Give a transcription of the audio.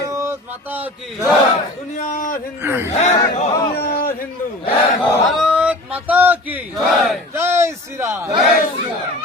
মাতা কি জয়। দুনিয়ার হিন্দু, দুনিয়ার হিন্দু, ভারত মাতা কি জয়। জয় শ্রীরাম।